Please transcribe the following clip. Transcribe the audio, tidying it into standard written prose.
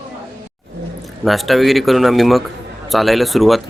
नाश्ता वगैरे करून आम्ही मग चालायला सुरुवात.